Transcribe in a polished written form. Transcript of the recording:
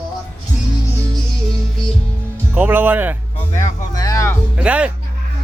ครบแล้ววะเนี่ย ครบแล้วครบแล้ว ได้